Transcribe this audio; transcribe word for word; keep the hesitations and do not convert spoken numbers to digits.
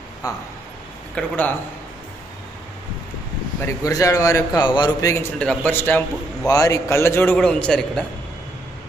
ఆ, ఇక్కడ కూడా మరి గురజాడ వారి యొక్క వారు ఉపయోగించిన రబ్బర్ స్టాంపు, వారి కళ్ళజోడు కూడా ఉంచారు ఇక్కడ.